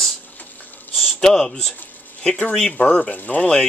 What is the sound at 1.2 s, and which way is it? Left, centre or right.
Speech, centre.